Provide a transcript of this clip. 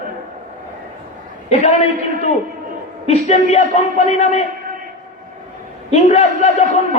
এ কারণেই কিন্তু east India company নামে ইংরেজরা যখন